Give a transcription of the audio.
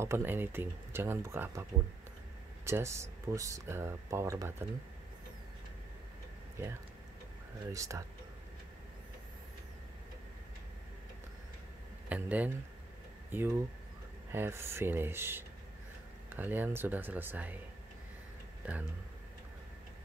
Open anything, jangan buka apapun. Just push power button ya, restart, and then you have finished. Kalian sudah selesai. Dan